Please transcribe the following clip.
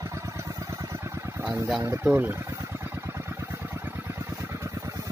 Panjang betul.